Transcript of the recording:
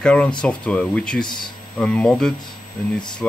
Current software, which is unmodded, and it's